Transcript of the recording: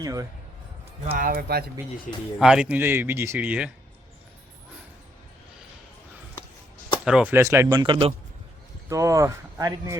હવે. જો, આ હવે પાછી બીજી સીડી. આ રીતની જોઈએ બીજી સીડી છે. ચાલો, ફ્લેશ લાઇટ બંધ કરી દો. તો આ રીતની.